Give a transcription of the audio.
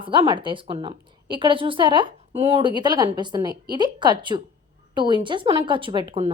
మడతేసుకున్నాం. ఇక్కడ చూసారా, 3 గీతలు కనిపిస్తున్నాయి. ఇది ఖర్చు, 2 ఇంచెస్ మనం ఖర్చు పెట్టుకున్నాం.